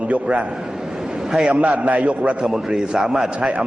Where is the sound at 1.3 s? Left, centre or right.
Centre.